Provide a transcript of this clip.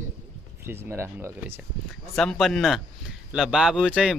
फ्रिजमा राख्नुभएको रहेछ। सम्पन्न। ल बाबु चाहिँ।